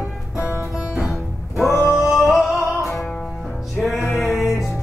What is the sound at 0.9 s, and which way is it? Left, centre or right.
Music, centre.